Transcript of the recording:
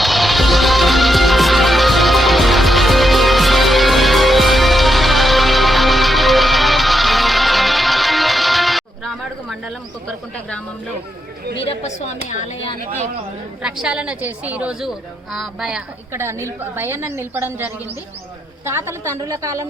రామడుగు మండలం కొప్పరకుంట గ్రామంలో వీరప్ప స్వామి ఆలయానికి ప్రక్షాళన చేసి ఈరోజు ఇక్కడ భయాన్ని నిలపడం జరిగింది. తాతల తండ్రుల కాలం.